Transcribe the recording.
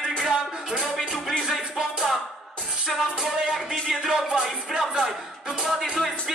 Gram, robię tu bliżej spontan. Strzelam gole jak Didier Drogba i sprawdzaj, dokładnie to jest.